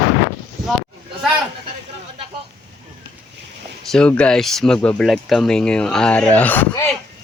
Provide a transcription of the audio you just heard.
So guys, magbablog kami ngayong araw.